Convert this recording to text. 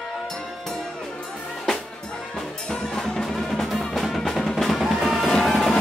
(no speech)